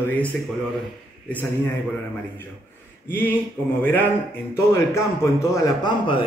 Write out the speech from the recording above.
De ese color, de esa línea de color amarillo. Y como verán, en todo el campo, en toda la pampa.